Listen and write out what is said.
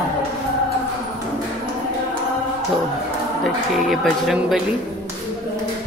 तो देखिए ये बजरंगबली।